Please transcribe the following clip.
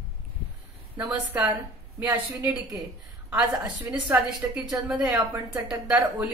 नमस्कार, मी अश्विनी डिके. आज अश्विनी स्वादिष्ट किचनमध्ये आपण चटकदार ओली